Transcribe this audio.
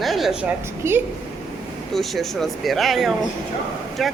Leżaczki. Tu się już rozbierają.